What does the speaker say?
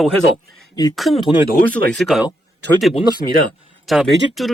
해서 이 큰 돈을 넣을 수가 있을까요? 절대 못 넣습니다. 자, 매집주를